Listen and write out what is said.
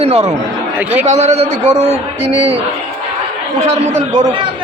নরম। এই বাজারে যদি গরু কিনি পোষার মতন গরু।